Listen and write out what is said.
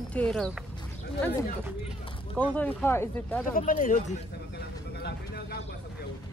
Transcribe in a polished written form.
Teera. Golden car, is it that one? Tafamba nerodhi.